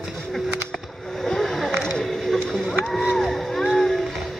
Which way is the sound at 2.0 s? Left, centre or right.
Centre.